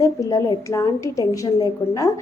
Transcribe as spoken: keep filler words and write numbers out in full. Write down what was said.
పిల్లలు ఎట్లాంటి టెన్షన్ లేకుండా.